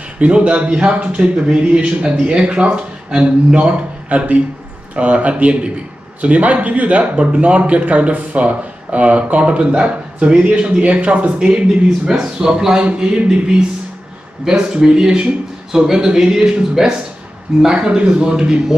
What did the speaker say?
We know that we have to take the variation at the aircraft and not at the MDB. So they might give you that, but do not get kind of caught up in that. So variation of the aircraft is 8 degrees west. So applying 8 degrees west variation. So when the variation is west, magnetic is going to be more.